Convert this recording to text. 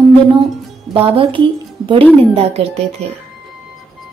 उन दिनों बाबा की बड़ी निंदा करते थे।